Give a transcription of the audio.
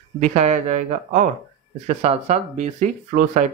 दिखाया जाएगा और इसके साथ साथ बेसिक फ्लो।